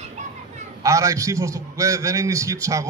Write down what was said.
Άρα η ψήφος του ΚΚΕ δεν ενισχύει τους αγώνες.